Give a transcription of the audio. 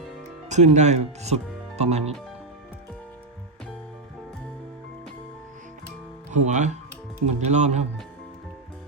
ขึ้นได้สุดประมาณนี้ หัวหมุนได้รอบนะครับผม